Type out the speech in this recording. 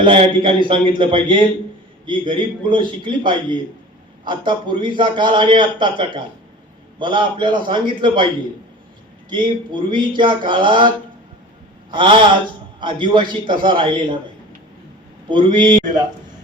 या ठिकाणी सांगितलं पाहिजे, ही गरीब मुलं शिकली पाहिजे. आत्ता पूर्वीचा काल आणि आत्ताचा काल मला आपल्याला सांगितलं पाहिजे की पूर्वीच्या काळात आज आदिवासी तसा राहिलेला नाही. पूर्वी दिला.